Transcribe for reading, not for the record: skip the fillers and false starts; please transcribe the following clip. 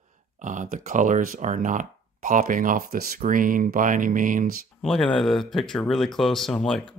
The colors are not popping off the screen by any means. I'm looking at the picture really close and I'm like,